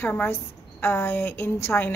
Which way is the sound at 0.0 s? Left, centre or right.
Left.